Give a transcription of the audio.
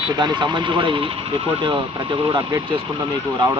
So దానికి సంబంధించి కూడా ఈ రిపోర్ట్ ప్రతి ఒక్కరు కూడా అప్డేట్ చేసుకుంటూ మీకు రావడం.